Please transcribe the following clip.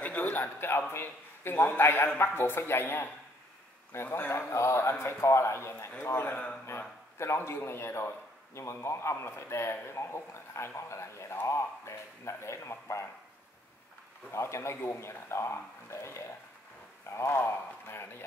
Cái dưới là cái âm phải, cái ngón tay anh bắt buộc phải dày nha. Nè, ngón tay anh phải co lại vậy nè, co lại nè. Cái ngón dương là vậy rồi, nhưng mà ngón âm là phải đè cái ngón út này, hai ngón lại vậy đó, đè để nó mặt bàn đó cho nó vuông vậy đó, đó để vậy đó, đó nè, nó vậy.